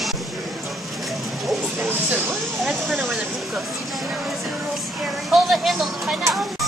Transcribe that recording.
I have to find out where the poop goes. Pull the handle to find out.